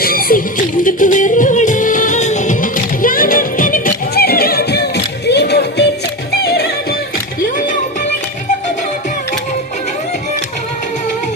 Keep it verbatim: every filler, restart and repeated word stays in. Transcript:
సిక్కెందుకు వెర్రోడా? రాధక్కని పిలిచెను రాధా, నీ ముట్టి చుట్టే రాధా, లోపల ఎందుకు బాధ?